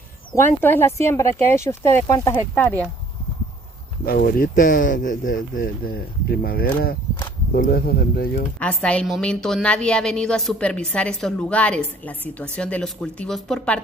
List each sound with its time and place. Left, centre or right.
0.6 s speech: centre
4.0 s speech: left
8.5 s a woman's voice: centre